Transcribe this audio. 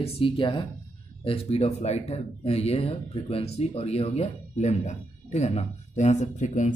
सी क्या है, speed of light है, ये है फ्रीक्वेंसी और ये हो गया लेमडा, ठीक है ना। तो यहाँ से फ्रीक्वेंसी।